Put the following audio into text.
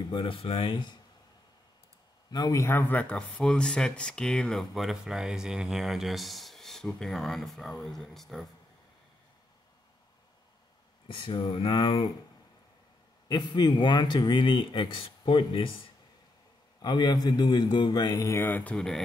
Butterflies. Now we have like a full set scale of butterflies in here, just swooping around the flowers and stuff. So now if we want to really export this, all we have to do is go right here to the